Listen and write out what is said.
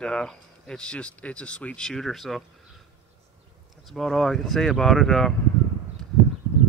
It's a sweet shooter. So that's about all I can say about it.